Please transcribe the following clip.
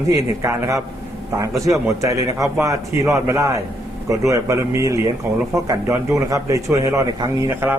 ที่เห็นเหตุการณ์นะครับ ต่างก็เชื่อหมดใจเลยนะครับว่าที่รอดมาได้ ก็ด้วยบารมีเหรียญของหลวงพ่อกันย้อนยุคนะครับได้ช่วยให้รอดในครั้งนี้นะครับ